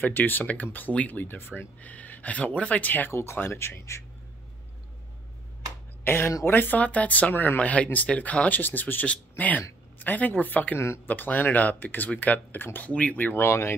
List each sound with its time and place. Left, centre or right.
0.0 s speech: left
1.8 s speech: left
3.1 s speech: left
6.0 s speech: left
6.8 s speech: left
12.8 s speech: left
13.4 s speech: left